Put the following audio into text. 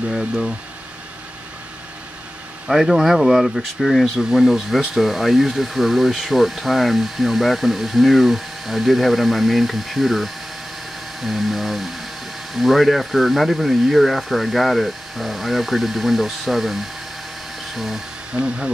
Bad though. I don't have a lot of experience with Windows Vista. I used it for a really short time, you know, back when it was new. I did have it on my main computer, and right after, not even a year after I got it, I upgraded to Windows 7. So I don't have